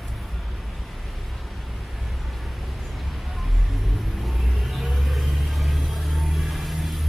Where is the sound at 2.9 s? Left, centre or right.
Centre.